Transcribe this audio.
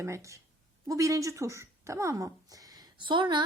Demek. Bu birinci tur. Tamam mı? Sonra